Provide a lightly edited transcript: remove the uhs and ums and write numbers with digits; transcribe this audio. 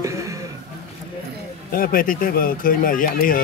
តែពេលតិចទៅបើឃើញមករយៈនេះ។